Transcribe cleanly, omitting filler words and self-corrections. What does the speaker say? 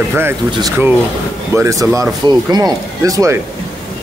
Packed, which is cool, but it's a lot of food. Come on, this way.